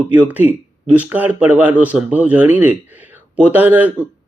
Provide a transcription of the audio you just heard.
ઉપયોગથી દુષ્કાળ પડવાનો સંભવ જાણીને પોતાના